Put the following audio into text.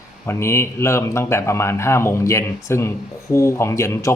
วันนี้เริ่มตั้งแต่ประมาณ 5 โมงเย็น ซึ่งคู่ของเหยินจง